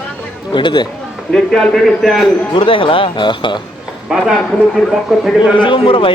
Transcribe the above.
ওইটাতে ঘুরে দেখলা। বাজার সমিতির পক্ষ থেকে জানাচ্ছি। ভাই।